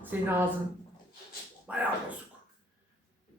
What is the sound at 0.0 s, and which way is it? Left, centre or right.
Speech, centre.